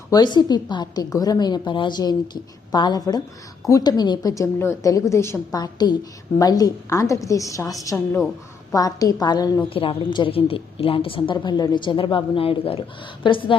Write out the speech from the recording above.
YCP party ఘోరమైన పరాజయానికి పాలవ్వడం, కూటమి నేపథ్యంలో తెలుగుదేశం పార్టీ మళ్లీ ఆంధ్రప్రదేశ్ రాష్ట్రంలో పార్టీ పాలనలోకి రావడం జరిగింది. ఇలాంటి సందర్భంలోనే చంద్రబాబు నాయుడు గారు ప్రస్తుత